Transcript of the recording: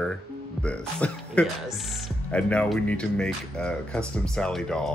This. Yes. And now we need to make a custom Sally doll.